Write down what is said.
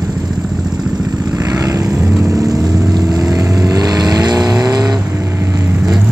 (no speech)